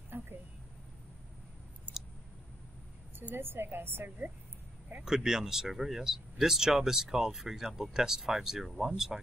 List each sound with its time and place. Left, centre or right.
0.1 s a sound: right
3.3 s a woman's voice: right
5.0 s speech: centre